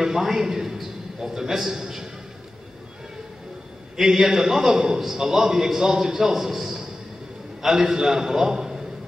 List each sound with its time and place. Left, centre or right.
0.0 s a man's voice: centre
3.9 s a man's voice: centre